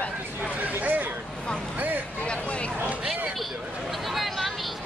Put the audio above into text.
Anthony, look over at Mommy.